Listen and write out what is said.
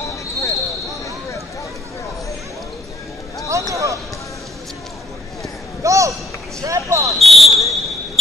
Underhook. Go. Trap on.